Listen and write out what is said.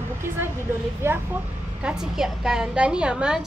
Tumbukiza vidole vyako ndani ya maji.